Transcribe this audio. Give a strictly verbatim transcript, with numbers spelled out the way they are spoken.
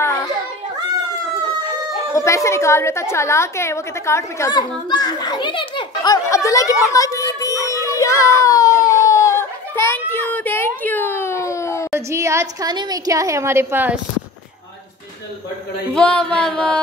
वो पैसे निकाल रहा था, चालाक है वो, कहता कार्ड में क्या करूं। और अब्दुल्ला की मम्मा की दी। Thank you thank you जी। आज खाने में क्या है हमारे पास? वाह वाह वाह।